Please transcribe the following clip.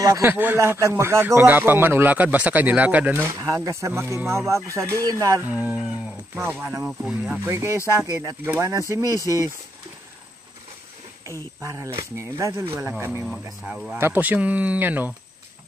Ko po lahat ang magagawa ko. Magapang man o lakad, basta kay nilakad ano. Hanggang sa makimawa ako sa DNR. Oh, Mawa naman po niya. Ako'y kayo sa akin at gawa ng si Mrs. Ay, paralyzed ngayon. Dahil wala kaming mag-asawa. Tapos yung ano,